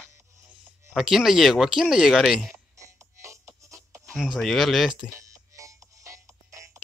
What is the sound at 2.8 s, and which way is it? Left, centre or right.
Music, right.